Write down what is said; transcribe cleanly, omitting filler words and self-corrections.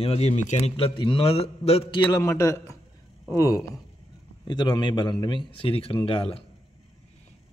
මේ වගේ මෙකැනික්ලත් ඉන්නවද කියලා මට ඔව් හිතනවා. මේ බලන්න මේ සිලිකන් ගාලා.